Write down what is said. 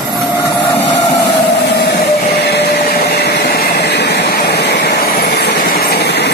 (no speech)